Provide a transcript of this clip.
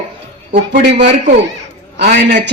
ఇప్పటి వరకు ఆయన.